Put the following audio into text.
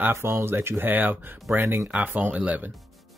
iPhones that you have branding iPhone 11.